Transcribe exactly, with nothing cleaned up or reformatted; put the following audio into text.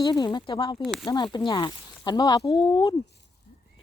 อยู่นี่มันจะมาเอาพี่ตั้งนั้นเป็นหญ้าหันมาว่าพูน